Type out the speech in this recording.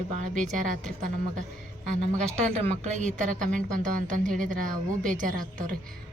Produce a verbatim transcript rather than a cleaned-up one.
ಭಾಳ ಬೇಜಾರಾತ್ರಿಪ್ಪ ನಮಗೆ. ನಮಗೆ ಅಷ್ಟೇ ಅಲ್ರಿ, ಮಕ್ಳಿಗೆ ಈ ಥರ ಕಮೆಂಟ್ ಬಂದವು ಅಂತಂದು ಹೇಳಿದ್ರೆ ಅವು ಬೇಜಾರಾಗ್ತಾವೆ ರೀ.